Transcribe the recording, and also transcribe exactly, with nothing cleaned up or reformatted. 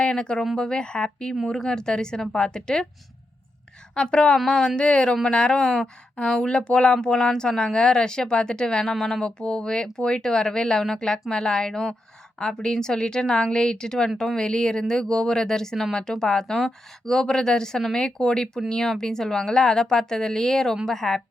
எனக்கு ரொம்பவே ஹாப்பி முருகர் தரிசனம் பார்த்துட்டு. அப்புறம் அம்மா வந்து ரொம்ப நேரம் உள்ளே போகலாம் போகலான்னு சொன்னாங்க. ரஷ்ஷை பார்த்துட்டு வேணாம்மா, நம்ம போவே போயிட்டு வரவே லெவன் ஓ கிளாக் மேலே ஆகிடும் அப்படின்னு சொல்லிட்டு நாங்களே இட்டுட்டு வந்துட்டோம். வெளியே இருந்து கோபுர தரிசனம் மட்டும் பார்த்தோம். கோபுர தரிசனமே கோடி புண்ணியம் அப்படின்னு சொல்லுவாங்கள்ல, அதை பார்த்ததுலேயே ரொம்ப ஹாப்பி.